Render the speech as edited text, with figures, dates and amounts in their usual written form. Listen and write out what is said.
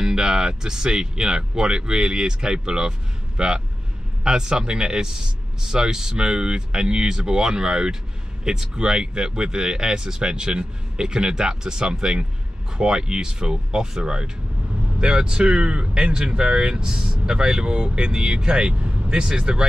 And to see, you know, what it really is capable of. But as something that is so smooth and usable on road, it's great that with the air suspension it can adapt to something quite useful off the road. There are two engine variants available in the UK. This is the